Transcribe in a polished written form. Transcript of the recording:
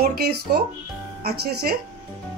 मोड़ के इसको अच्छे से।